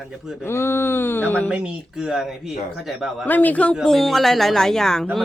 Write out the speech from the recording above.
ธัญพืชด้วยไง แล้วมันไม่มีเกลือไงพี่ เข้าใจป่าวว่า ไม่มีเครื่องปรุงอะไรหลาย ๆ อย่าง แล้ว